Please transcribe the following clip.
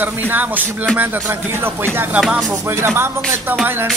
Terminamos simplemente tranquilo, pues ya grabamos, pues grabamos en esta vaina.